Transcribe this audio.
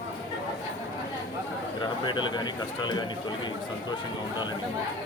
గ్రహపీడలు కానీ కష్టాలు కానీ తొలగి సంతోషంగా ఉండాలని.